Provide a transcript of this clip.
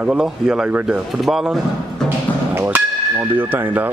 Go low. Yeah, like right there. Put the ball on it. All right, watch out. Don't do your thing, dog.